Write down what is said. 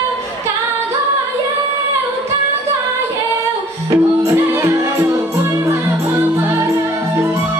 कहाँ गयौ कहाँ गयौ? घुम्दै आयो फुलमा भमरा।